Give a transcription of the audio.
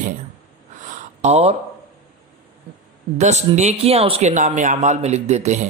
हैं और 10 नेकियां उसके नाम आमाल में लिख देते हैं।